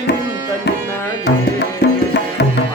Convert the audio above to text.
ನಿಂತ ನಿನಗೆ.